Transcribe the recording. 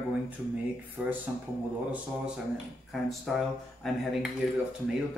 Going to make first some pomodoro sauce, I mean, kind of style. I'm having here a bit of tomato.